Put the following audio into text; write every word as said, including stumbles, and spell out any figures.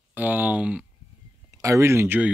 Um, I really enjoy.